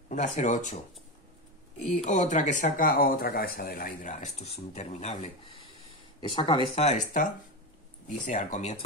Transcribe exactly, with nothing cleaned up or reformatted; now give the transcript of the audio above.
Una cero ocho. Y otra que saca otra cabeza de la hidra. Esto es interminable. Esa cabeza esta, dice al comienzo.